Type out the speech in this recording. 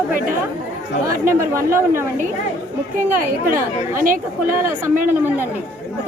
పేట ward number 1లో ఉన్నామండి. ముఖ్యంగా ఇక్కడ అనేక కులాల సమ్మేళనం ఉందండి.